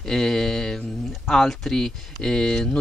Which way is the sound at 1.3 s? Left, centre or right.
Centre.